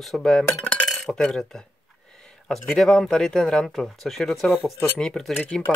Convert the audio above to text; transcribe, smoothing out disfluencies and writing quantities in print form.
Způsobem otevřete. A zbyde vám tady ten rantl, což je docela podstatný, protože tím pádem